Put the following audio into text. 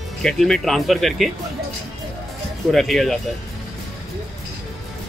Kettle में transfer करके इसको रख लिया जाता है।